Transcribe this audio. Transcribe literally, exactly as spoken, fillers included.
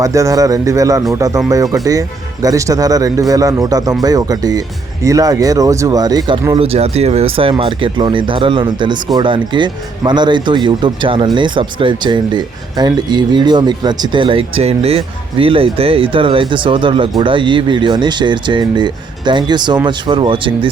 మధ్య ధర రెండు వేల నూట తొంభై ఒకటి, గరిష్ట ధర రెండు వేల నూట తొంభై ఒకటి. ఇలాగే రోజువారీ కర్నూలు జాతీయ వ్యవసాయ మార్కెట్లోని ధరలను తెలుసుకోవడానికి మన రైతు యూట్యూబ్ ఛానల్ని సబ్స్క్రైబ్ చేయండి. అండ్ ఈ వీడియో మీకు నచ్చితే లైక్ చేయండి. వీలైతే ఇతర రైతు సోదరులకు కూడా ఈ వీడియోని షేర్ చేయండి. Thank you so much for watching this.